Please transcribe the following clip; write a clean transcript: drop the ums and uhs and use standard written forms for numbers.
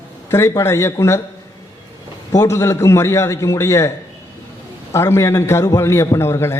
திரைப்பட இயக்குனர், போற்றுதலுக்கும் மரியாதைக்கும் உடைய அருமை அண்ணன் கரு பழனியப்பன் அவர்களே.